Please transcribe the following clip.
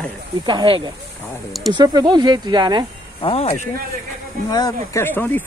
E carrega. Carrega. E o senhor pegou o jeito já, né? Ah, gente, não é questão de